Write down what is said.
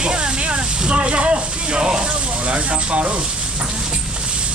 没有了，没有了。有，我来300喽。